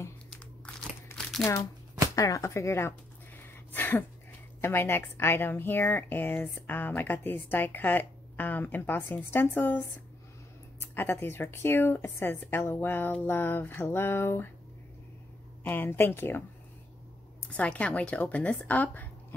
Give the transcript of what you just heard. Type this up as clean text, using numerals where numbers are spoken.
No, I don't know. I'll figure it out. And my next item here is I got these die cut embossing stencils. I thought these were cute. It says LOL, love, hello, and thank you. So I can't wait to open this up.